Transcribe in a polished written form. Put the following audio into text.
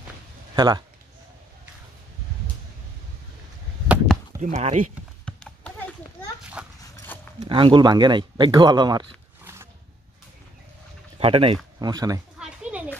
খেলা। তুই মারি। আঙ্গুল ভাঙ্গে নাই, ভাগ্য ভালো আমার, ফাটে নাই, সমস্যা নাই।